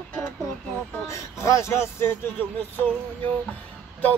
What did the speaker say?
Rasga cedo do meu sonho.